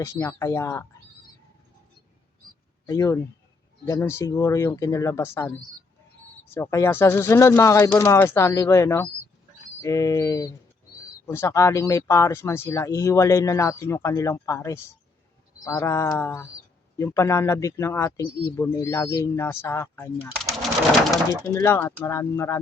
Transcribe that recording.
Niya, kaya ayun, ganun siguro yung kinalabasan. So kaya sa susunod, mga kaibon, mga ka-Stanley Boy, no, eh kung sakaling may pares man sila, ihiwalay na natin yung kanilang pares para yung pananabik ng ating ibon ay laging nasa kanya. So hanggang dito na lang at maraming maraming.